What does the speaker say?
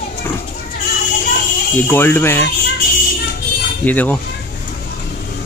ये गोल्ड में है, ये देखो।